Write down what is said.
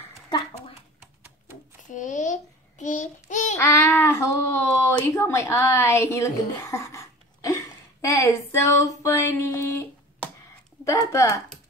Got one. 2, 3, 3. Ah, oh, you got my eye. Look at that. That is so funny. Baba.